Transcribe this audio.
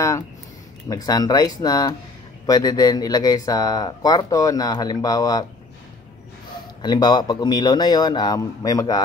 Nag-sunrise na, pwede din ilagay sa kwarto na halimbawa pag umilaw na yon, may mag